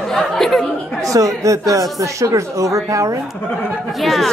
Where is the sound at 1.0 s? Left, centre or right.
Right.